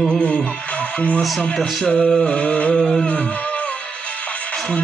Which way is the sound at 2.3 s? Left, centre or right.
Left.